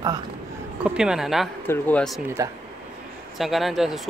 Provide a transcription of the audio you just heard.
커피만 하나 들고 왔습니다. 잠깐 앉아서.